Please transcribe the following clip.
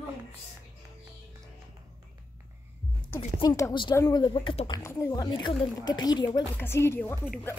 Did you think I was done with the Wikipedia? Want me to go to Wikipedia? Wikipedia? Want me to go?